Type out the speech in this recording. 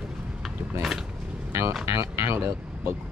Chút này ăn được bự.